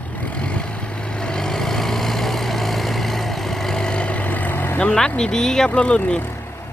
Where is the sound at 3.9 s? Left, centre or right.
Left.